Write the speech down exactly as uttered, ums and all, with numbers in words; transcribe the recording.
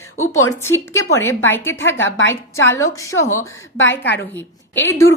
উপর ছিটকে পড়ে বাইকে থাকা বাইক চালক সহ বাইক আরোহী। এই।